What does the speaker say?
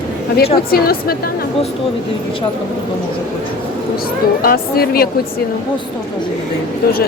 А в яку ціну сметана? По 100 віддаю, дівчатка, бо додому вже хочу. По 100. А сир в яку ціну? По 100 теж віддаю. Тоже.